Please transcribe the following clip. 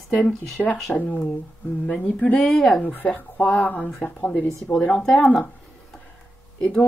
Système qui cherche à nous manipuler, à nous faire croire, à nous faire prendre des vessies pour des lanternes. Et donc,